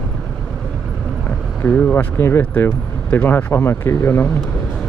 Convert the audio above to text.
Aqui eu acho que inverteu. Teve uma reforma aqui, eu não.